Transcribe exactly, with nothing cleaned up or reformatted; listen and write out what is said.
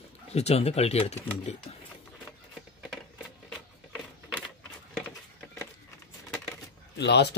சுவிட்சை வந்து கழட்டி எடுத்துக்கணும். இப்படி லாஸ்ட்.